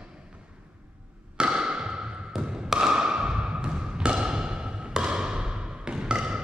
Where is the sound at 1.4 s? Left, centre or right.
Centre.